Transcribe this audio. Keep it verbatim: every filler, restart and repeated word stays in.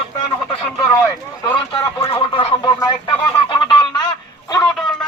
স্থান হত সুন্দর হয়, ধরন ছাড়া পরিবর্তন সম্ভব না। একটা বছর কোনো দল না, কোনো দল না।